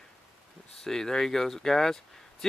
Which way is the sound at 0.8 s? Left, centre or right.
Centre.